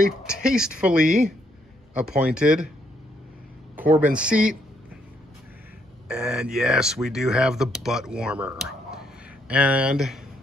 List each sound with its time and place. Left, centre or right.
0.2 s speech: centre
1.0 s speech: right
2.0 s speech: centre
3.7 s speech: centre
6.0 s speech: centre